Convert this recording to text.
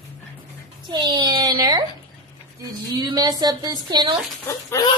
Tanner, did you mess up this kennel?